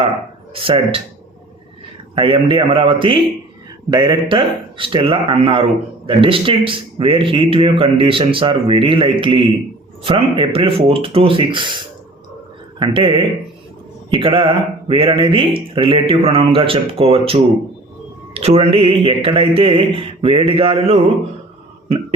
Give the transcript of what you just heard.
Said. IMD Amaravati director Stella అన్నారు. The districts where heat wave conditions are very likely from April 4th to 6. అంటే ఇక్కడ wear అనేది relative ప్రొనౌన్గా చెప్పుకోవచ్చు. చూడండి, ఎక్కడైతే వేడిగాలులు.